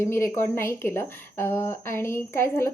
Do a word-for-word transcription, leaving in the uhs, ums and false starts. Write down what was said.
मी record नाही केलं. आणि काय झालं.